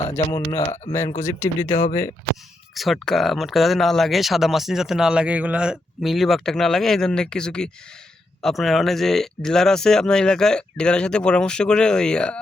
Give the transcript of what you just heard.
যেমন ম্যানকোজেব টিপ দিতে হবে, ছটকা মটকা যাতে না লাগে, সাদা মাছি যাতে না লাগে, এগুলা মিলি বাগটাক না লাগে, এই জন্য কিছু কি আপনার অনেক যে ডিলার আছে আপনার এলাকায়, ডিলারের সাথে পরামর্শ করে ওই।